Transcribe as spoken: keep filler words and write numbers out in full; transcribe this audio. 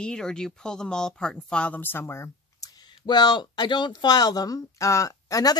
Or do you pull them all apart and file them somewhere? Well, I don't file them. Uh, another